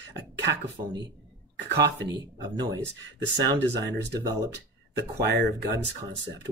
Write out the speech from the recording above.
A cacophony of noise, the sound designers developed the choir of guns concept.